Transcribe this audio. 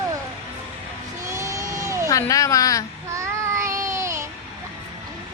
หันหน้ามา เฮ้ย